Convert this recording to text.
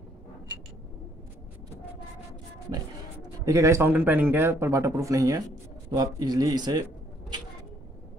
नहीं, देखिए guys, fountain pen ink है पर वाटर प्रूफ नहीं है, तो आप इजीली इसे।